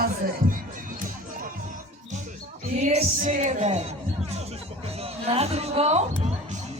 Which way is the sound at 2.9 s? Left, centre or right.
Right.